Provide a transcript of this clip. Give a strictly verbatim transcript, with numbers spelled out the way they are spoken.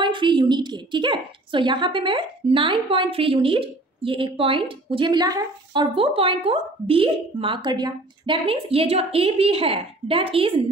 Three unit के, ठीक है। सो यहाँ पे मैं nine point three unit, ये एक पॉइंट मुझे मिला है और वो पॉइंट को बी मार्क कर दिया। That means ये जो ए बी है that is.